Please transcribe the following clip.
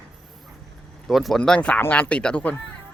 โดนฝนตั้ง3งานติดอะทุกคน